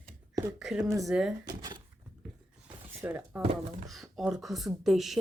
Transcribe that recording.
Şöyle kırmızı. Şöyle alalım. Şu arkası dehşet.